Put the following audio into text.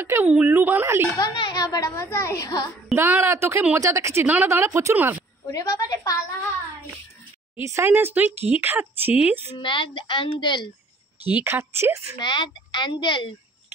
উল্লু বানালি। বানায়া বড় মজা আয়া। দাঁড়া, তোকে মজা দেখাচ্ছি, দাঁড়া দাঁড়া, প্রচুর মার। ওরে বাবা রে, পালাই। ইসাইনাস, তুই কি খাচ্ছিস? ম্যাদ অ্যান্ডেল। কি খাচ্ছিস? ম্যাদ অ্যান্ডেল।